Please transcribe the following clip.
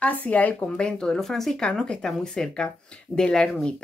hacia el convento de los franciscanos, que está muy cerca de la ermita.